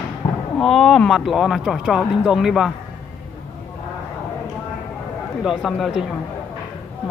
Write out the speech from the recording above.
អូម៉ាត់ល្អណាស់ចោះចោះឌីងដងនេះបាទទីដកសាំណែលចេញមក។